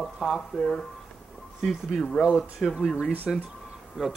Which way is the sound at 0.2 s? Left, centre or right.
Centre.